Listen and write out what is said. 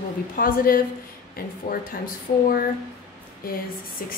Will be positive, and 4 times 4 is 16.